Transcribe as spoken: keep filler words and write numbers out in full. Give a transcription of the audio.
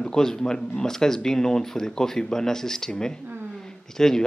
Because Masaka is being known for the coffee banana system, eh? Mm. The challenge.